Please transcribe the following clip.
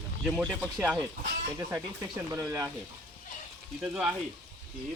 जे मोठे पक्षी आहेत त्यांच्यासाठी सेक्शन बनवलेलं आहे. इथं जो आहे.